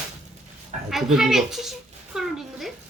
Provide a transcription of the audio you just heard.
아, 아니 900이고. 870칼로리인데?